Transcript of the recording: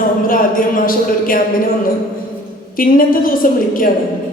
November ആദ്യം മാഷ് ഇവിടെ ഒരു ക്യാമ്പിന് വന്ന് പിന്നത്തെ ദിവസം വിളിക്കുകയാണ്.